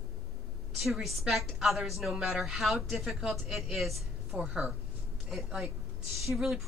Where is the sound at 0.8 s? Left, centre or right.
Centre.